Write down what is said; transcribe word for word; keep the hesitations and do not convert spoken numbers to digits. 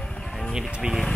I need it to be.